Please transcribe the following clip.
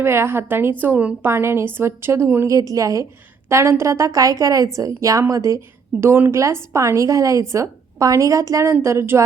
वेळा हाताने चोळून पाण्याने स्वच्छ धुवून घेतली आहे. त्यानंतर आता काय करायचं, यामध्ये 2 ग्लास पाणी घालायचं. पाणी घातल्यानंतर ज्वारी.